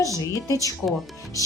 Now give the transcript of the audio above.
Житечко.